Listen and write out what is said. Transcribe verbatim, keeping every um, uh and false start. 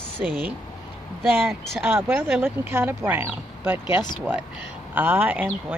See that, uh, well, they're looking kind of brown, but guess what? I am going